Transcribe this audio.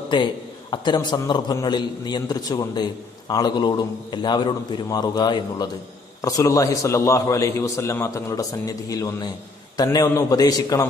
അത്തരം സന്ദർഭങ്ങളിൽ നിയന്ത്രിച്ചുകൊണ്ട് ആളുകളോടും എല്ലാവരോടും പെരുമാറുക എന്നുള്ളത്. റസൂലുള്ളാഹി സ്വല്ലല്ലാഹു അലൈഹി വസല്ലമ തങ്ങളുടെ സന്നിധിയിൽ വന്ന് തന്നെ ഒന്ന് ഉപദേശിക്കണം.